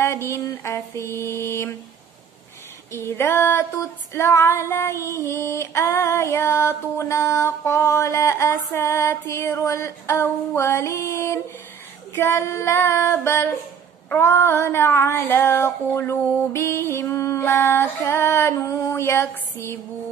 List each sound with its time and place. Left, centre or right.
0.0 s female singing: left
2.9 s female singing: left